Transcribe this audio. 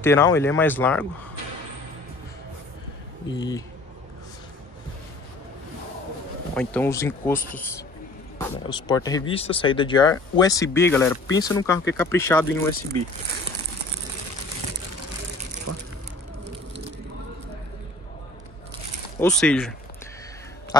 Lateral, ele é mais largo. E ou então os encostos, né, os porta-revistas, saída de ar, USB, galera. Pensa num carro que é caprichado em USB. Ou seja,